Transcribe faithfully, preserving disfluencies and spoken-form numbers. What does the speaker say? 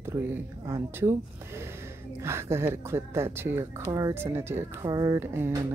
Three on two. Go ahead and clip that to your card, send it to your card, and.